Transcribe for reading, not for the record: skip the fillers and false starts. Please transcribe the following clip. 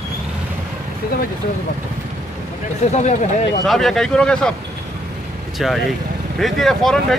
साहब ये कहीं करोगे साहब? अच्छा, यही भेज दिए, फौरन भेज।